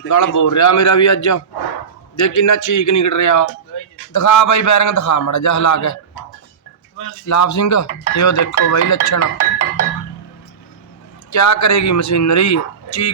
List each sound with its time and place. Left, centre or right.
0.1 s speech: left
7.3 s speech: left
11.3 s speech: left